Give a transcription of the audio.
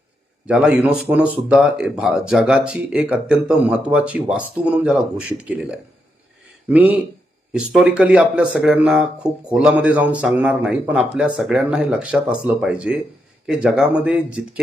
ज्याला युनेस्कोनं सुद्धा जगाची एक अत्यंत महत्वाची वास्तू म्हणून ज्याला घोषित केलेलं आहे. मी हिस्टॉरिकली आपल्या सगळ्यांना खूप खोलामध्ये जाऊन सांगणार नाही, पण आपल्या सगळ्यांना हे लक्षात असलं पाहिजे की जगामध्ये जितके